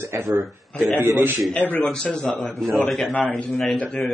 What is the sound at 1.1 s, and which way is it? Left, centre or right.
Speech, right.